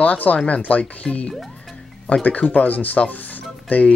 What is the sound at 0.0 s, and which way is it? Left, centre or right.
Speech, left.